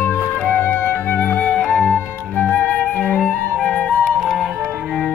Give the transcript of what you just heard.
(no speech)